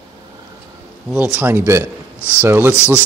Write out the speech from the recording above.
A little tiny bit. So let's